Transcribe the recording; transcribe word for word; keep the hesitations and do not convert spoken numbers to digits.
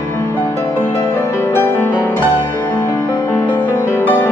(no speech)